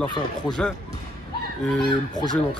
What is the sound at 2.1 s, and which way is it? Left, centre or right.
Speech, centre.